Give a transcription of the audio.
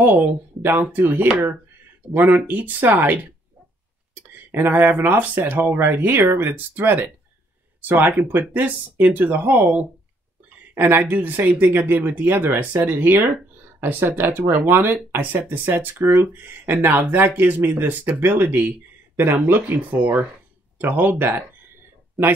Hole down through here, one on each side, and I have an offset hole right here, but it's threaded. So I can put this into the hole, and I do the same thing I did with the other. I set it here, I set that to where I want it, I set the set screw, and now that gives me the stability that I'm looking for to hold that. Nice.